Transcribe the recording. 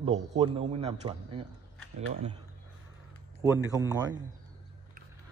Đổ khuôn ông mới làm chuẩn anh ạ. Đây các bạn này. Khuôn thì không nói.